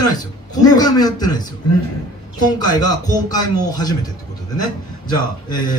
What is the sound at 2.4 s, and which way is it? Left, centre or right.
A man's voice, centre.